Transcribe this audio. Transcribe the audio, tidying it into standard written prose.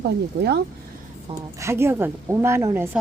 번이고요. 가격은 5만원에서.